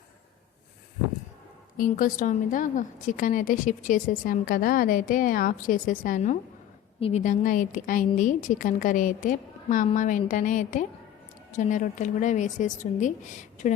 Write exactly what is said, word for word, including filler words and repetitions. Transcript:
ఇంకో స్టవ్ మీద చికెన్ అయితే షిఫ్ట్ చేసేసాం కదా, అదైతే ఆఫ్ చేసేసాను. ఈ విధంగా అయితే అయింది చికెన్ కర్రీ అయితే. మా అమ్మ వెంటనే అయితే జొన్న రొట్టెలు కూడా వేసేస్తుంది. చూడండి.